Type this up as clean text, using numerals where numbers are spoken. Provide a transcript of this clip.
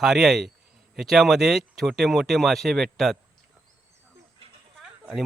खारी आहे. ह्याच्यामध्ये छोटे मोठे मासे भेटतात. आणि.